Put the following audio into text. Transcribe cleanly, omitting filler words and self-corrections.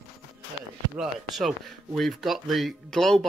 Okay, right, so we've got the globe.